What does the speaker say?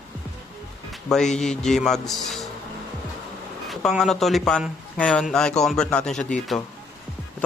By JMags. Pang ano to, lipan. Ngayon ay convert natin siya dito. Ito.